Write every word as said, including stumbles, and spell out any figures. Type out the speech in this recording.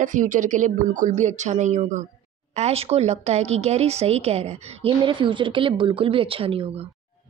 Future के लिए बिल्कुल भी अच्छा नहीं होगा। ऐश को लगता है कि गैरी सही कह रहा है, ये मेरे फ्यूचर के लिए बिल्कुल भी अच्छा नहीं होगा।